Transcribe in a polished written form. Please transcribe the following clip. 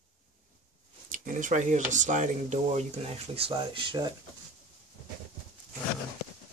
And this right here is a sliding door. You can actually slide it shut.